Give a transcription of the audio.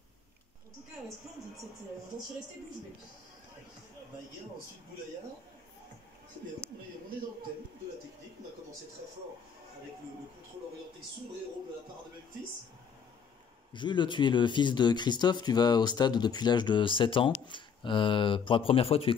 En tout cas, ouais, splendide, j'en suis restée bouche bée. Maïga, ensuite Boulaya. C'est bien, on est dans le thème de la technique. On a commencé très fort avec le contrôle orienté sombrero de la part de Memphis. Jules, tu es le fils de Christophe, tu vas au stade depuis l'âge de 7 ans. Pour la première fois, tu es